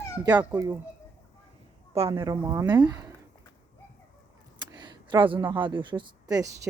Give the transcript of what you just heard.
Дякую, пане Романе. Зразу нагадую, що це ще.